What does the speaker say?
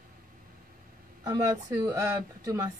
I'm about to do my